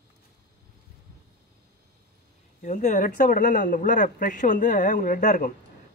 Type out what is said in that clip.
இது வந்து ரெட் சப்போட்டானா அந்த உள்ளார ஃப்ரெஷ் வந்து உங்களுக்கு ரெட்டாக இருக்கும்.